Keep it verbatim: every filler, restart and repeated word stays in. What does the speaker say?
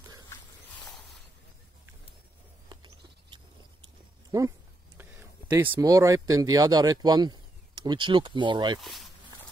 Hmm. Tastes more ripe than the other red one, which looked more ripe.